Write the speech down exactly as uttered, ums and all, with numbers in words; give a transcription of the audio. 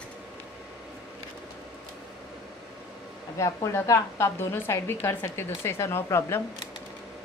अगर आपको लगा तो आप दोनों साइड भी कर सकते हो दोस्तों, ऐसा नो प्रॉब्लम।